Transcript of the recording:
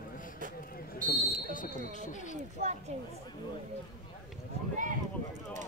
Essa como.